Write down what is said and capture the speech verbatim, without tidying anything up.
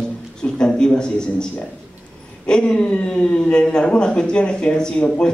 Sustantivas y esenciales. En, en algunas cuestiones que han sido puestas